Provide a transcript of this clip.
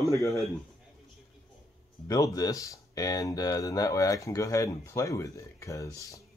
I'm going to go ahead and build this, and then that way I can go ahead and play with it, because